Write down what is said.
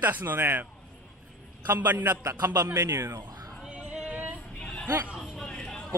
タスのね、看板になった看板メニューの。うん。こ